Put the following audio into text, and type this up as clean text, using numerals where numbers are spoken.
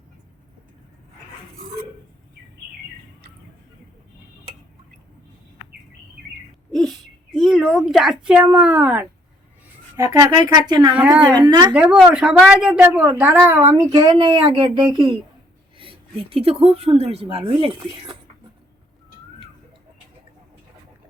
ইস, কি লোভ যাচ্ছে আমার। একা একাই খাচ্ছেন, আমাকে দেবেন না? দেবো, সবাইকে দেবো, দাঁড়াও আমি খেয়ে নেই আগে দেখি। দেখতে তো খুব সুন্দর হয়েছে, ভালোই লাগছে।